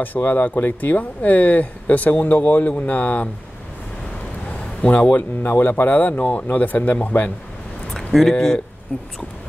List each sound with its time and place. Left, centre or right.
0.0 s speech: left
4.8 s speech: left
7.9 s speech: centre